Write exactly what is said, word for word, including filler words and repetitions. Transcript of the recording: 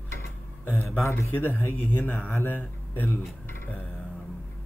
آه بعد كده هاجي هنا على ال آه.